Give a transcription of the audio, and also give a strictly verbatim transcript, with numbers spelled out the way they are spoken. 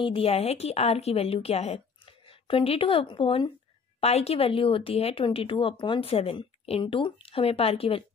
दिया है कि आर की वैल्यू क्या है। Twenty two upon pi की वैल्यू होती है twenty two upon seven into हमें पार की।